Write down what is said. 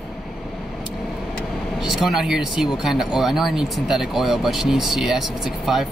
She's coming out here to see what kind of oil. I know I need synthetic oil, but she asked if it's like 5.